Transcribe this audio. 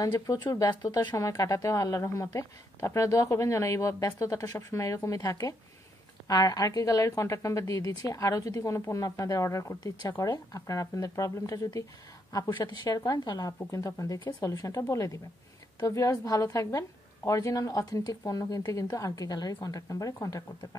যে প্রচুর ব্যস্ততার সময় কাটাতে হয় আল্লাহর রহমতে। তো আপনারা দোয়া করবেন যেন এই ব্যস্ততাটা সবসময় এরকমই থাকে। আর আরকে গ্যালারির কন্ট্যাক্ট নাম্বার দিয়ে দিচ্ছি। আরও যদি কোনো পণ্য আপনাদের অর্ডার করতে ইচ্ছা করে, আপনারা আপনাদের প্রবলেমটা যদি আপুর সাথে শেয়ার করেন, তাহলে আপু কিন্তু আপনাদেরকে সলিউশনটা বলে দিবে। তো ভিউয়ার্স, ভালো থাকবেন। অরিজিনাল অথেন্টিক পণ্য কিনতে কিন্তু আরকে গ্যালারি কন্ট্যাক্ট নাম্বারে কন্ট্যাক্ট করতে পারেন।